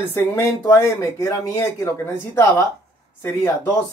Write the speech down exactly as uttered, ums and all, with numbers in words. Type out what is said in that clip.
El segmento A M, que era mi X, lo que necesitaba, sería dos.